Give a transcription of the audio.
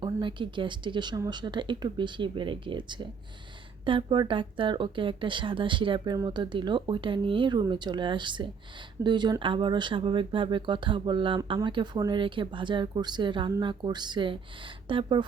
ওর নাকি গ্যাস্ট্রিকের সমস্যাটা একটু বেশি বেড়ে গিয়েছে। তারপর ডাক্তার ওকে একটা সাদা সিরাপের মতো দিল, ওইটা নিয়ে রুমে চলে আসছে। দুইজন আবারও স্বাভাবিকভাবে কথা বললাম। আমাকে ফোনে রেখে বাজার করছে, রান্না করছে। তারপর।